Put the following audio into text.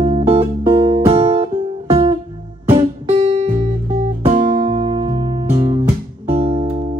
(no speech)